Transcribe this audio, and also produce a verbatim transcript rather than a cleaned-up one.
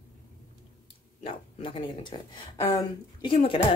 No, I'm not gonna get into it. Um, you can look it up.